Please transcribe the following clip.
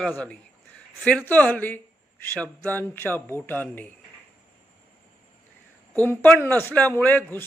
झाली. फिरतो हल्ली शब्दांच्या बोटांनी. कुंपण नसल्यामुळे.